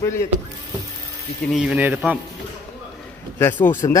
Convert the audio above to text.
Brilliant. You can even hear the pump. That's awesome.